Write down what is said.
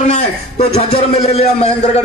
है तो झज्जर में ले लिया, महेंद्रगढ़।